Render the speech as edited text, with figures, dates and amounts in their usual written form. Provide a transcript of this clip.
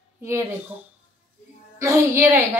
ये देखो ये रहेगा।